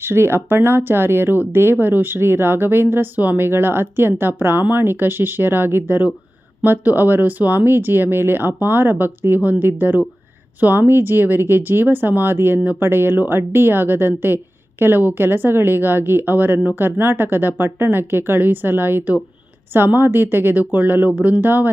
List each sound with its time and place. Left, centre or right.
0.0 s a woman's voice: right